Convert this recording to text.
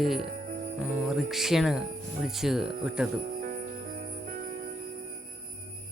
റിക്ഷയാണ് വിളിച്ച് വിട്ടത്.